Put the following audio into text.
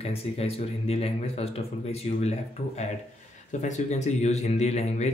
Can see guys your Hindi language. First of all guys, you will have to add. So friends, you can see use Hindi language.